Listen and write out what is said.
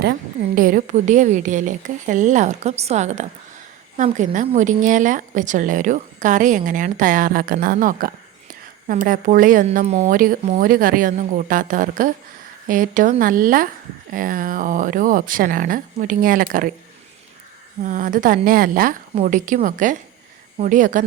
എന്റെ ഒരു പുതിയ വീഡിയോയിലേക്ക് എല്ലാവർക്കും സ്വാഗതം. നമുക്കിന്ന് മുരിങ്ങയില വെച്ചുള്ള ഒരു കറി എങ്ങനെയാണ് തയ്യാറാക്കുന്നത് നോക്കാം. നമ്മുടെ പുളിയൊന്നും മോര് കറിയൊന്നും കൂട്ടാത്തവർക്ക് ഏറ്റവും നല്ല ഒരു ഓപ്ഷനാണ് മുരിങ്ങയില കറി. അത് തന്നെയല്ല, മുടിയൊക്കെ.